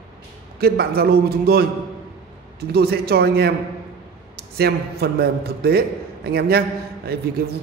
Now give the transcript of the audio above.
Kết bạn Zalo với chúng tôi, chúng tôi sẽ cho anh em xem phần mềm thực tế anh em nhé. Đấy, vì cái.